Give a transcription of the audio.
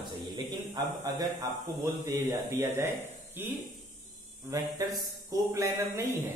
चाहिए। लेकिन अब अगर आपको बोल दिया जाए कि वेक्टर्स कोप्लानर नहीं है।